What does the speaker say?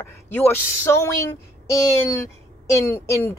You are sowing in